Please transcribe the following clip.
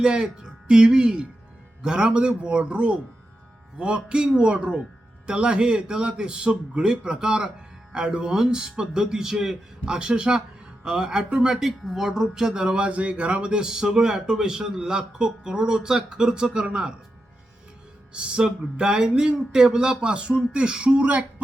आहेत. TV, घरामध्ये wardrobe, walking wardrobe, त्याला हे, त्याला ते, सगळे प्रकार ॲडव्हान्स पद्धतीचे, अक्षरशः ॲटोमॅटिक वॉर्ड्रोबच्या दरवाजे, घरामध्ये सगळं ॲटोमेशन, लाखो करोडोचा खर्च करणार. डायनिंग टेबलापासून ते शू रॅक.